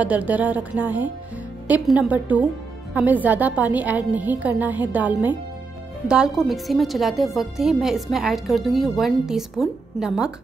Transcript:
दरदरा रखना है। टिप नंबर 2, हमें ज़्यादा पानी ऐड नहीं करना है दाल में। दाल को मिक्सी में चलाते वक्त ही मैं इसमें ऐड कर दूंगी 1 टीस्पून नमक।